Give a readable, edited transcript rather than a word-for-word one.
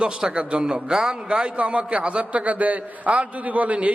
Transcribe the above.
10 টাকার জন্য, গান গাই তো আমাকে 1000 টাকা দেয়। আর যদি বলেন।